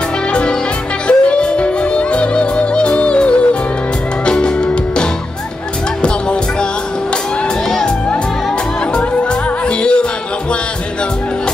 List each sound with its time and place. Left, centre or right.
0.3 s music: left
9.7 s music: left